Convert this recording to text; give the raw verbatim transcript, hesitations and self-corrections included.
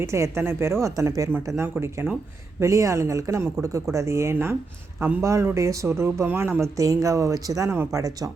வீட்டில் எத்தனை பேரோ அத்தனை பேர் மட்டும்தான் குடிக்கணும். வெளி ஆளுங்களுக்கு நம்ம கொடுக்கக்கூடாது. ஏன்னா அம்பாளுடைய சொரூபமாக நம்ம தேங்காவை வச்சு தான் நம்ம படைத்தோம்.